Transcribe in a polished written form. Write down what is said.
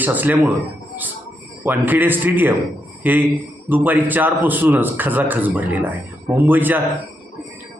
असल्यामुळं वानखेडे स्टेडियम हे दुपारी 4पासूनच खचाखच भरलेलं आहे. मुंबईच्या.